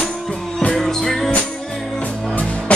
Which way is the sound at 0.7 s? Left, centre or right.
Centre.